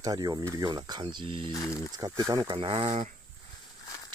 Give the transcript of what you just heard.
辺りを見るような感じに使ってたのかな。